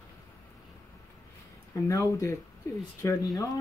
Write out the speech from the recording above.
And now that is turning on.